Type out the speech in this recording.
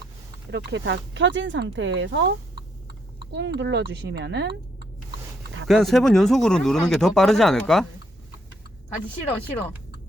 이렇게 다 켜진 상태에서 꾹 눌러주시면은 다 그냥 세 번 연속으로 누르는 게 더 빠르지 않을까? 아니, 싫어 싫어.